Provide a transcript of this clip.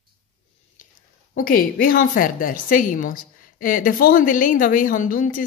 Oké, we gaan verder. Seguimos. De volgende lijn dat wij gaan doen.